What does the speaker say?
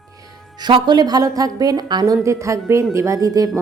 সকলে ভালো থাকবেন, আনন্দে থাকবেন, দেবাদিদেব।